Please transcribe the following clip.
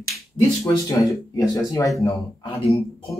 These questions you are seeing right now are the common.